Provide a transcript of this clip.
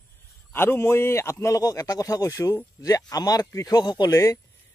আৰু মই আপোনালোকক এটা কথা কৈছোঁ যে আমাৰ কৃষকসকলে।